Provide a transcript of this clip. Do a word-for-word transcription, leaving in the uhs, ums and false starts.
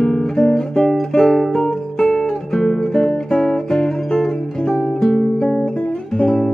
(no speech)